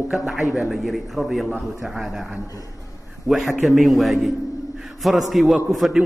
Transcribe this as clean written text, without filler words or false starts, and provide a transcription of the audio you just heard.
Ka dhacay baa la yidhi, radia allahu tacaala canhu. Waa xakamayn waayey faraskii, waa ku fadhin.